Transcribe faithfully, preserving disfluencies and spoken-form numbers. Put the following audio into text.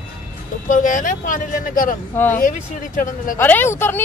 तो ऊपर गया ना पानी लेने गरम, हाँ। ये भी सीढ़ी चढ़ने लगा। अरे उतरनी।